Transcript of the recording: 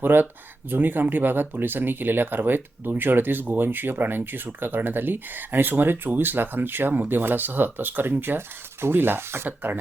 नागपुरात जुनी कामठी भागात पोलिसांनी केलेल्या कारवाईत 238 गोवंशीय प्राण्यांची सुटका करण्यात आली आणि सुमारे 24 लाखांच्या मुद्देमालासह तस्करांच्या टोळीला अटक करण्यात.